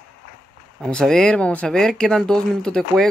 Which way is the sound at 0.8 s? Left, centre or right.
Centre.